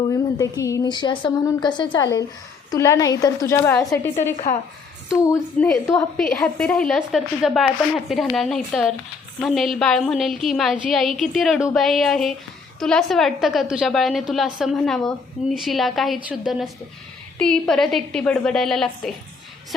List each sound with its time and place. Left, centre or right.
0.1 s a woman's voice: centre